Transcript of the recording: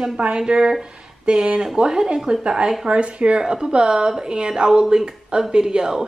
Binder, then go ahead and click the iCards here up above and I will link a video.